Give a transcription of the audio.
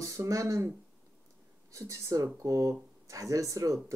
수많은 수치스럽고 좌절스러웠던.